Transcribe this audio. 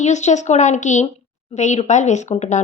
Use చేసుకోవడానికి 1000 రూపాయలు వేసుకుంటున్నాను.